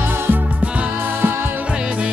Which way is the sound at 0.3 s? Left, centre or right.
Right.